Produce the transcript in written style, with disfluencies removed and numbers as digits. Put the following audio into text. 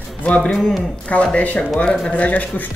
Vou abrir um Kaladesh agora. Na verdade, acho que os